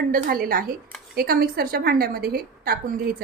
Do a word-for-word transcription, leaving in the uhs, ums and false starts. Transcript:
थंड झालेलं आहे. एका मिक्सरच्या भांड्यामध्ये हे टाकून घ्यायचं.